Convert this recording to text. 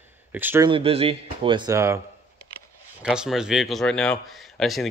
Extremely busy with customers' vehicles right now. I just need to